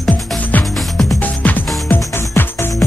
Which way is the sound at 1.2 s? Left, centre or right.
Left.